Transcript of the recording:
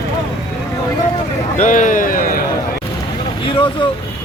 ఈరోజు.